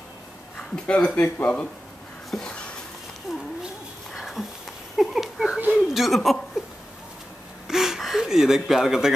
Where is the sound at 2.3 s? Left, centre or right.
Centre.